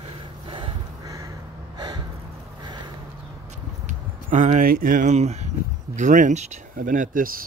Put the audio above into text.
I am drenched. I've been at this